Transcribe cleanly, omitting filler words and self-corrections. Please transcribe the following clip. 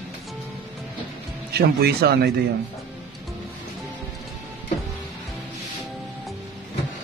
Shampoo isa anay dayang.